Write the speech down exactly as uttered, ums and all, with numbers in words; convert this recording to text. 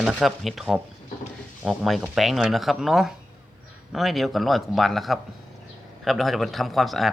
นะครับเห็ดถอบ ออกใหม่กับแป้งหน่อยนะครับเนาะ น้อยเดียวกันร้อยกว่าบาทแล้วครับ ครับเดี๋ยวเราจะไปทำความสะอาด